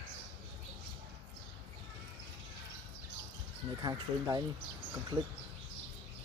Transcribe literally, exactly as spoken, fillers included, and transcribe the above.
នៅខាងឆ្វេងដៃនេះកុំភ្លេច។